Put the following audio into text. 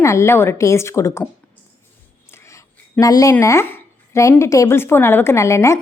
நல்ல ஒரு டேஸ்ட் கொடுக்கும். நல்லெண்ணெய் 2 டேபிள் ஸ்பூன் அளவுக்கு நல்லெண்ணெய்.